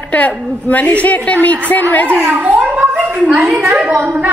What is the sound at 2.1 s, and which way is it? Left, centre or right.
Speech, right.